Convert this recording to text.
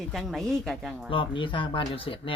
จังไหนก็จังว่า รอบนี้สร้างบ้านจนเสร็จแน่